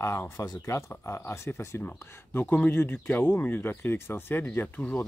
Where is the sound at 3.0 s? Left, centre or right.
Centre.